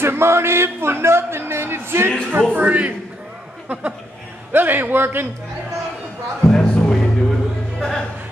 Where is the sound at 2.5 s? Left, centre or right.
Right.